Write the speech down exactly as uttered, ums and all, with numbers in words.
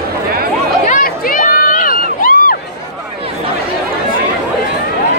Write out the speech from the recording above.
Yes, Gio!